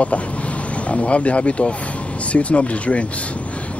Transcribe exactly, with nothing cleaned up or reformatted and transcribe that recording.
Water, and we have the habit of silting up the drains.